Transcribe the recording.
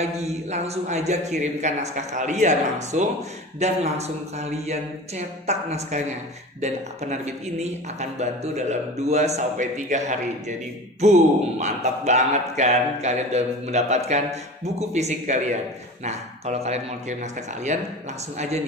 Lagi, langsung aja kirimkan naskah kalian langsung dan langsung kalian cetak naskahnya. Dan penerbit ini akan bantu dalam 2-3 hari. Jadi boom, mantap banget kan? Kalian udah mendapatkan buku fisik kalian. Nah, kalau kalian mau kirim naskah kalian, langsung aja nih.